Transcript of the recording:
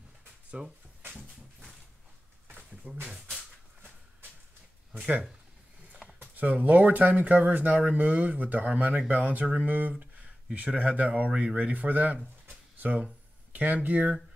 So, over there. Okay. So lower timing cover is now removed with the harmonic balancer removed. You should have had that already ready for that. So cam gear.